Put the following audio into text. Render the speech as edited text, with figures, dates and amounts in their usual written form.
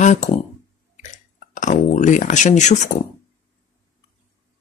معاكم أو عشان يشوفكم.